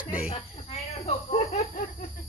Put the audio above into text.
Day.